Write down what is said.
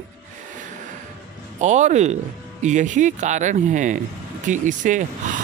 और यही कारण है कि इसे।